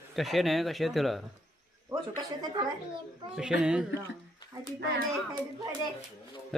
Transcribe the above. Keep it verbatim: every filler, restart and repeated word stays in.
Cái xe này, cái xe từ là. Ủa, cái xe thế thôi. Cái xe này. Happy birthday, happy birthday.